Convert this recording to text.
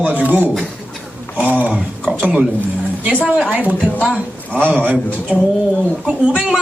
가지고 아, 깜짝 놀랐네. 예상을 아예 못했다. 아, 아예 못했죠. 오, 그럼 500만.